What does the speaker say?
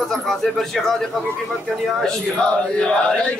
Xasê ber Şîxadî qedr û qîmet kin ya Şîxadî. عليك.